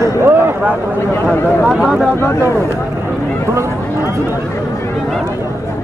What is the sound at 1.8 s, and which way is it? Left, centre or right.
Speech, centre.